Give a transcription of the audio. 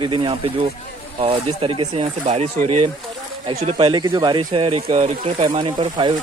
दिन यहाँ पे जो जिस तरीके से यहाँ से बारिश हो रही है, एक्चुअली पहले की जो बारिश है रिक्टर पैमाने पर 5।